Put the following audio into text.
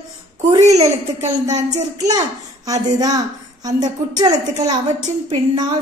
குறில் எழுத்துக்கள் இந்த 5 இருக்குல்ல, அதுதான் அந்த குற்றெழுத்துக்கள் அவற்றின் பின்னால்.